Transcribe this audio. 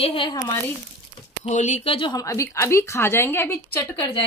ये है हमारी होली का जो हम अभी अभी खा जाएंगे, अभी चट कर जाएंगे।